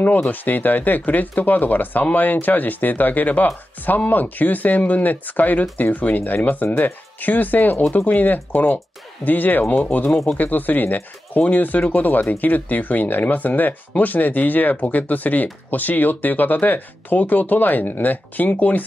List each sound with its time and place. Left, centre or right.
0.3 s speech: left